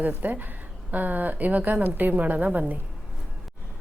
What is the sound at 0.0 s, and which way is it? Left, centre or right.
A woman's voice, right.